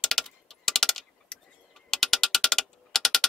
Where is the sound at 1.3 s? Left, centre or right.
Centre.